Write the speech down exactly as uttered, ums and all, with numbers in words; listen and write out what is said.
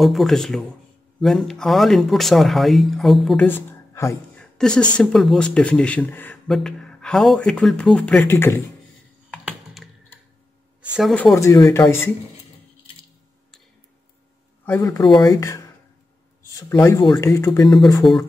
Output is low. When all inputs are high, output is high. This is simple B O S definition, but how it will prove practically? seven four zero eight I C. I will provide supply voltage to pin number fourteen.